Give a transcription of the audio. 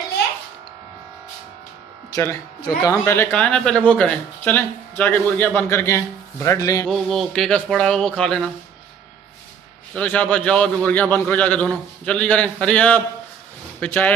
चलें, जो काम पहले कहा है ना पहले वो करें। चलें जाके मुर्गियां बंद करके आएं, ब्रेड लें, वो केकस पड़ा है वो खा लेना। चलो शाबाश, जाओ अभी मुर्गियां बंद करो जाके दोनों, जल्दी करें। हरी आप फिर चाय।